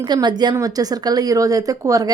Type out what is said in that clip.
ఇంకా మధ్యాహ్నం వచ్చేసరికల్లా ఈ రోజు అయితే కూరగాయలు.